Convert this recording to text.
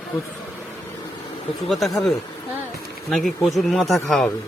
কচু পাতা খাবে? হ্যাঁ। নাকি কচুর মাথা খাওয়াবে?